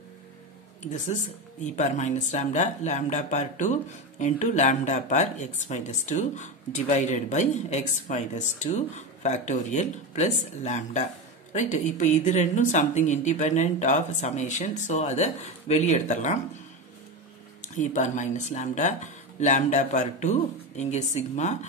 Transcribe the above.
This is e power minus lambda, lambda power 2 into lambda power x minus 2 divided by x minus 2 factorial plus lambda, right? இப்போ இது ரெண்டும் something independent of summation, so அதை வெளியே எடுத்துடலாம். E power minus lambda, lambda power 2, இங்கே sigma.